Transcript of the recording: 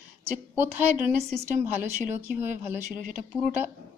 যে কোথায় drainage system ভালো ছিল, কীভাবে ভালো ছিল, সেটা পুরোটা।